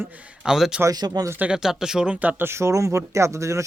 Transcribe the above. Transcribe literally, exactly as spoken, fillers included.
আমাদের ছয়শো পঞ্চাশ টাকার চারটা শোরুম, চারটা শোরুম ভর্তি আপনাদের জন্য।